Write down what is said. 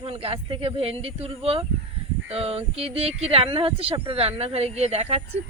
এখন গাছ থেকে ভেন্ডি তুলবো, তো কি দিয়ে কি রান্না হচ্ছে সবটা রান্নাঘরে গিয়ে দেখাচ্ছি।